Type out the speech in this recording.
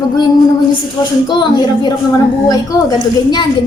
Baguhin mo naman yung sitwasyon ko. Ang hirap-hirap naman ng buhay ko. Ganto, ganyan, ganyan.